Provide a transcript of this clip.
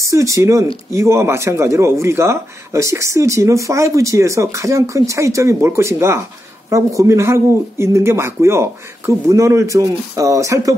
6G는 이거와 마찬가지로 우리가 6G는 5G에서 가장 큰 차이점이 뭘 것인가 라고 고민을 하고 있는 게 맞고요. 그 문헌을 좀 살펴.